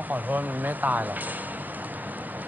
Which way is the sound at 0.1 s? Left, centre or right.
Right.